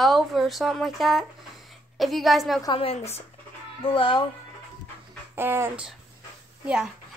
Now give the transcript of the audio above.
Or something like that. If you guys know, comment below. And yeah.